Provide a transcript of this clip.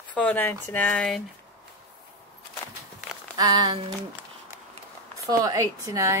4.99 and 4.89.